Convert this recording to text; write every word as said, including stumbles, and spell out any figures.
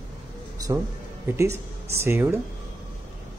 So it is saved.